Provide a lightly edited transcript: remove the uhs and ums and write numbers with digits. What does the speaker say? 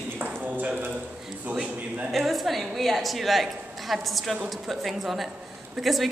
You fought over and thought should be in there? It was funny, we actually had to struggle to put things on it because we